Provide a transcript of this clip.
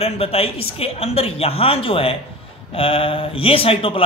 बताई, इसके अंदर यहाँ जो है ये साइटोप्लाज्म।